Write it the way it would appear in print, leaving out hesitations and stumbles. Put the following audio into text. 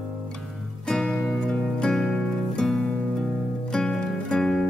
(no speech)